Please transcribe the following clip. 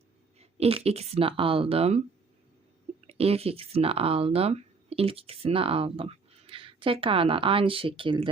İlk ikisini aldım. İlk ikisini aldım. İlk ikisini aldım. Tekrardan aynı şekilde.